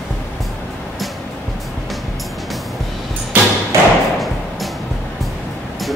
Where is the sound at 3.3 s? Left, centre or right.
Right.